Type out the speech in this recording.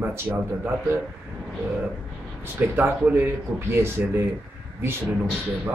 Și altă dată, spectacole cu piesele Visului nu Steva.